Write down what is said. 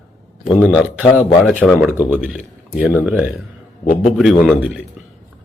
ಒಂದನ್ನು ಅರ್ಥ ಭಾಳ ಚೆನ್ನಾಗಿ ಮಾಡ್ಕೋಬೋದು ಇಲ್ಲಿ. ಏನಂದರೆ, ಒಬ್ಬೊಬ್ಬರಿಗೆ ಒಂದೊಂದಿಲ್ಲಿ.